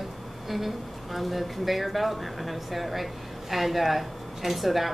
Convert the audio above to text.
On the conveyor belt. I don't know how to say that right. And so that.